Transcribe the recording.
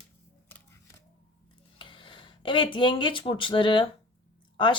Evet, yengeç burçları.